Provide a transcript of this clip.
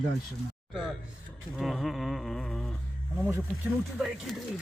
Дальше. Воно може потягнути туди який другий.